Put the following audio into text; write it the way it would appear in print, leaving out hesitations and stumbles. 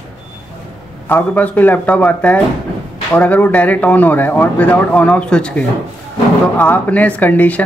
आपके पास कोई लैपटॉप आता है और अगर वो डायरेक्ट ऑन हो रहा है और without on off switch के, तो आपने इस कंडीशन।